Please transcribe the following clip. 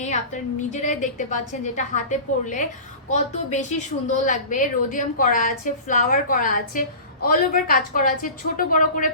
আপনারা নিজেরাই দেখতে পাচ্ছেন যেটা হাতে পরলে কত বেশি সুন্দর লাগবে। রোডিয়াম করা আছে, ফ্লাওয়ার করা আছে, অল ওভার কাজ করা আছে, ছোট বড় করে।